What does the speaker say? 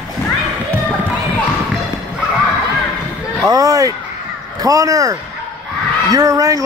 All right, Connor, you're a wrangler.